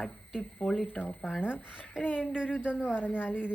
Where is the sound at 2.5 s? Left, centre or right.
Left.